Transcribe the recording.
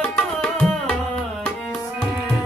(no speech)